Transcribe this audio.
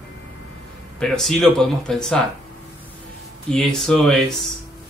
Pero sí lo podemos pensar. Y eso es.